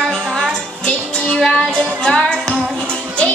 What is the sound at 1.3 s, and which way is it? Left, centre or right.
Music, centre.